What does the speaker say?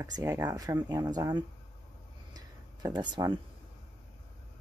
I got from Amazon for this one.